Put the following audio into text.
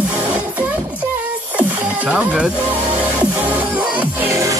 It sound good.